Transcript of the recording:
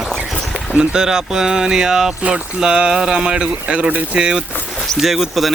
नंतर आपण या प्लॉटला रामा ॲग्रोटेकचे जैविक उत्पादन.